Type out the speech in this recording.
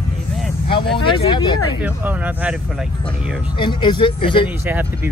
Amen. How long did you have that cane? Oh, and I've had it for like 20 years. And is it? And then you have to be